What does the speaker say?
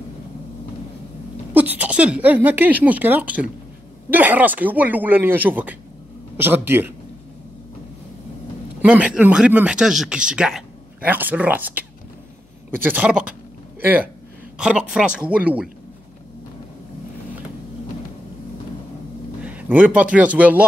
وتقتل، ما كاينش مشكل، اقتل، ذبح راسك هو الأولاني نشوفك اش غدير. المغرب ما محتاجكش كاع، اقتل راسك. بغيتي تخربق، إيه خربق في راسك هو الأول. We patriots, we.